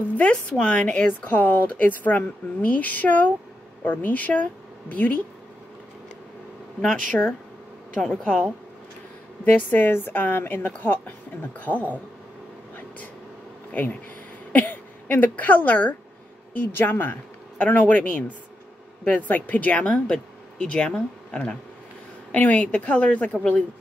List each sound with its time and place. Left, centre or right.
0.1 s speech: left
6.8 s speech: left
9.4 s speech: left
14.5 s a woman's voice: left
17.6 s speech: left
19.0 s speech: left